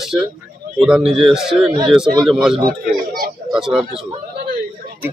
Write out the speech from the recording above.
এসছে, প্রধান নিজে এসছে, নিজে এসে বলছে মাছ লুট করবো, তাছাড়া আর কিছু না।